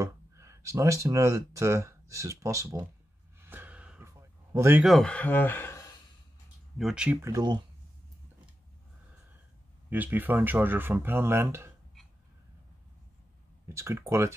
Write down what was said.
It's nice to know that this is possible. Well, there you go. Your cheap little USB phone charger from Poundland. It's good quality.